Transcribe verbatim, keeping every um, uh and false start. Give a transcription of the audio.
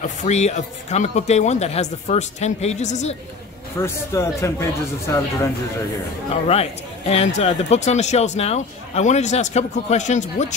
A free uh, comic book day one that has the first ten pages, is it? First uh, ten pages of Savage Avengers are here. All right. And uh, the book's on the shelves now. I want to just ask a couple quick questions. What